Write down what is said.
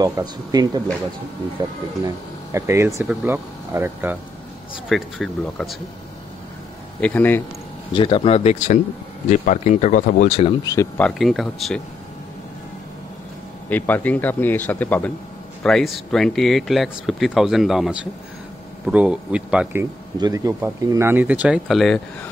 Block আছে, তিনটে block আছে ইনফ্যাক্ট। এখানে একটা এল শেপের ব্লক আর একটা স্ট্রেট থ্রির ব্লক আছে। এখানে যেটা আপনারা দেখছেন, যে পার্কিংটার কথা বলছিলাম, সেই পার্কিংটা হচ্ছে এই পার্কিংটা আপনি এর সাথে পাবেন। প্রাইস 28,50,000 দাম আছে পুরো উইথ পার্কিং। যদি কেউ পার্কিং না নিতে চায় তাহলে